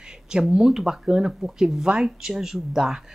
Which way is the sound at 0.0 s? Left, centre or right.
Centre.